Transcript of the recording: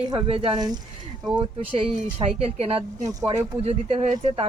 হবে জানেন, ও তো সেই সাইকেল কেনার পরেও পুজো দিতে হয়েছে। তার।